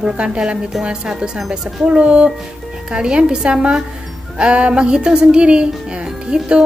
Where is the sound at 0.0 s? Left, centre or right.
Centre.